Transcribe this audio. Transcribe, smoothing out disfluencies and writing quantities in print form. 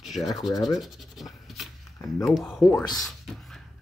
Jackrabbit, and no horse.